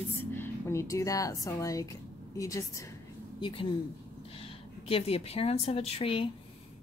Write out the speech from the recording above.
When you do that, so like you can give the appearance of a tree.